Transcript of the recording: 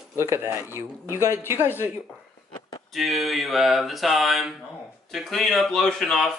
Look at that. You guys, do you have the time? No. To clean up lotion off?